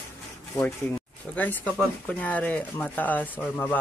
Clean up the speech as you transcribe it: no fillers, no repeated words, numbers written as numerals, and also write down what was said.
working. So guys, kapag kunyari mataas or mababa